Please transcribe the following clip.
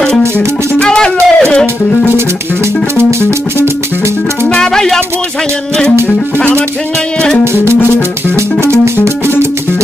Awalo. Naba yambu sanyene. Kama tinga ye.